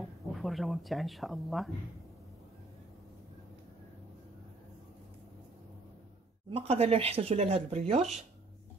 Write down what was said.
وفرجه ممتعة ان شاء الله. المقادير اللي نحتاجو لها لهاد البريوش.